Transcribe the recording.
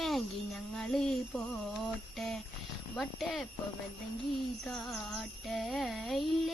ഞങ്ങള് പോട്ടെ, വട്ടേപ്പമെന്തെങ്കി താട്ടെ. ഇല്ലേ.